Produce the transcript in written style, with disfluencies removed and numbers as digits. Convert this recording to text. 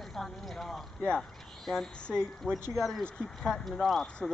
On me at all. Yeah, and see, what you got to do is keep cutting it off so